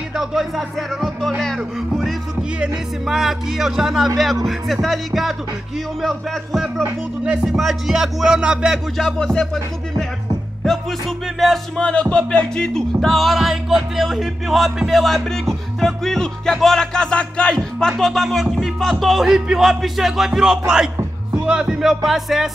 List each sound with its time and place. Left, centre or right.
0.1 s music: centre
2.6 s music: centre
8.9 s speech: centre
10.6 s music: centre
11.8 s music: centre
16.5 s speech: centre
17.7 s music: centre